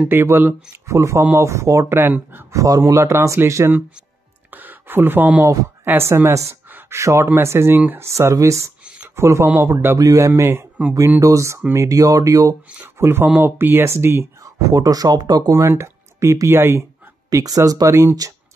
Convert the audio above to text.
Table, full form of Fortran, formula translation, full form of SMS, short messaging service, full form of WMA, Windows Media Audio, full form of PSD, Photoshop document, PPI, pixels per inch.